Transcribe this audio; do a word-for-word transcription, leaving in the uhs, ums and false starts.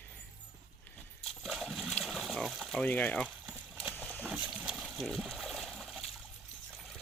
เอาเอายังไงเอา อืม